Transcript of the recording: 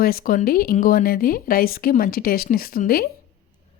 వేసుకోండి. ఇంగువ అనేది రైస్కి మంచి టేస్ట్ని ఇస్తుంది.